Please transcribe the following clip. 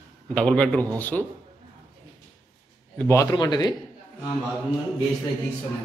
Double bedroom house. ఇది bathroom అంటే ఇది బాత్రూమ్ బేస్లో తీస్తున్నాం.